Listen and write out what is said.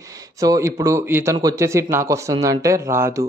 So ఇప్పుడు ఇతనికి వచ్చే సీట్ నాకు వస్తుందంటే రాదు.